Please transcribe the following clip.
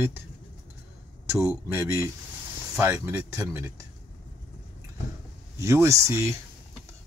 To maybe 5 minutes, 10 minutes. You will see.